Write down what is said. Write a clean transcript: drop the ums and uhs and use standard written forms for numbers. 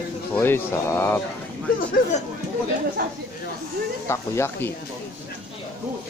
Uy, sarap. Takoyaki.